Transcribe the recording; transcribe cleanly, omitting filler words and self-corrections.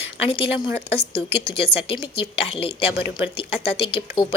आणि तिला म्हणत असतो की तुझ्यासाठी मी गिफ्ट आणले. त्याबरोबर ती आता ते गिफ्ट ओपन.